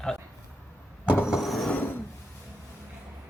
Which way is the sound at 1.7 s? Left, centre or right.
Left.